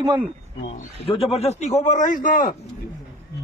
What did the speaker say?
मन जो जबरदस्ती गोबर रहीस ना।